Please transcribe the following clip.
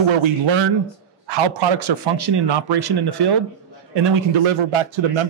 Where we learn how products are functioning in operation in the field, and then we can deliver back to the